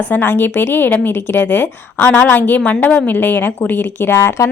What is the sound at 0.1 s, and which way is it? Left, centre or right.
A woman's voice, left.